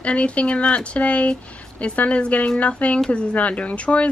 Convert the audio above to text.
Anything in that today. My son is getting nothing because he's not doing chores.